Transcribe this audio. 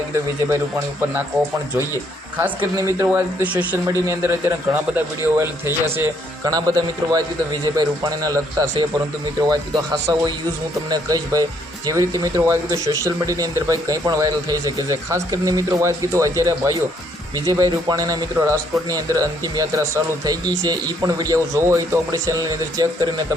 તો વિજયભાઈ રૂપાણી ઉપર નાખવો પણ જોઈએ. ખાસ કરીને મિત્રો, વાત તો સોશિયલ મીડિયાની અંદર અત્યારે ઘણા બધા વિડીયો વાયરલ થઈ જશે. ઘણા બધા મિત્રો, વાત તો વિજયભાઈ રૂપાણીના લગતા છે, પરંતુ મિત્રો, વાત તો હાસા હોય યુઝ હું તમને કહીશ ભાઈ. જેવી રીતે મિત્રો, વાત તો સોશિયલ મીડિયાની અંદર ભાઈ કંઈ પણ વાયરલ થઈ શકે છે. ખાસ કરીને મિત્રો, વાત કીધું અત્યારે ભાઈઓ વિજયભાઈ રૂપાણીના મિત્રો રાજકોટની અંદર અંતિમ યાત્રા ચાલુ થઈ ગઈ છે. એ પણ વિડીયો જોવો હોય તો આપણી ચેનલની અંદર ચેક કરીને.